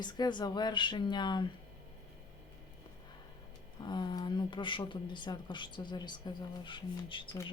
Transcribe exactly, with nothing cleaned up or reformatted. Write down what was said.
Різке завершення. А, ну, про що тут десятка? Що це за різке завершення? Чи це